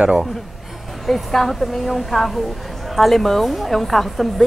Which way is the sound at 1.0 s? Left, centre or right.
Centre.